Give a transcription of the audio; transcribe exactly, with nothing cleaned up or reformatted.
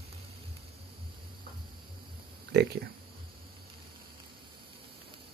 देखिए।